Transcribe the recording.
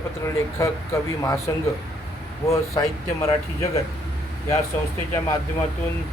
पत्रलेखक कवी महासंघ व साहित्य मराठी जगत या संस्थेच्या माध्यमातून.